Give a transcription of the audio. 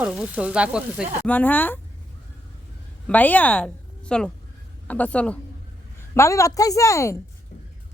বুঝছো যা করতে চাই মানে। হ্যাঁ ভাইয়ার চলো আবার চলো। ভাবি ভাত খাইছেন?